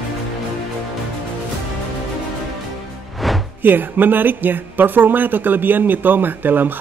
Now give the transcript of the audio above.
Ya, menariknya, performa atau kelebihan Mitoma dalam